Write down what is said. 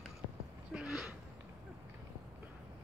Tschüss.